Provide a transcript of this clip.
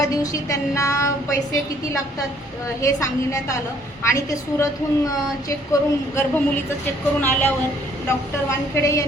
दिवशी त्यांना पैसे किती लागतात हे सांगण्यात आलं आणि ते सुरतहून चेक करून, गर्भमुलीचं चेक करून आल्यावर डॉक्टर वानखेडे.